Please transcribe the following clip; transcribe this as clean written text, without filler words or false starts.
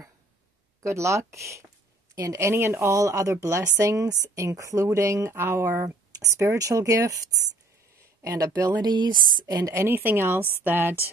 Good luck and any and all other blessings, including our spiritual gifts and abilities and anything else that